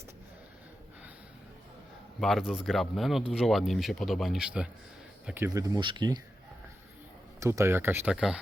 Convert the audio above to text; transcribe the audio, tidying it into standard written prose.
Bardzo zgrabne, no dużo ładniej mi się podoba niż te takie wydmuszki. Tutaj jakaś taka